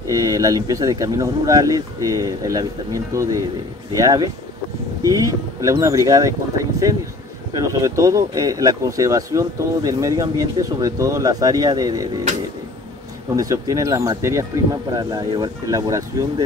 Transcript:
La limpieza de caminos rurales, el avistamiento de aves y una brigada de contraincendios, pero sobre todo la conservación todo del medio ambiente, sobre todo las áreas donde se obtienen las materias primas para la elaboración.